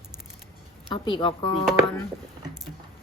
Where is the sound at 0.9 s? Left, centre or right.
Centre.